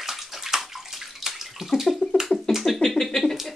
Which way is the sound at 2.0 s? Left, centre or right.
Left.